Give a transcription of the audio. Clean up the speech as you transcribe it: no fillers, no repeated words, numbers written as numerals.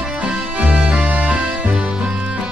(no speech)